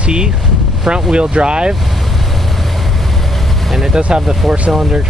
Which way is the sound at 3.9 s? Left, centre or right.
Right.